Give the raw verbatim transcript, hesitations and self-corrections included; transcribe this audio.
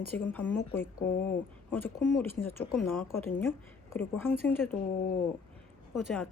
지금 밥 먹고 있고 어제 콧물이 진짜 조금 나왔거든요. 그리고 항생제도 어제.